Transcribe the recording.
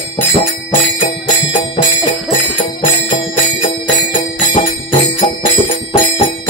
(no speech)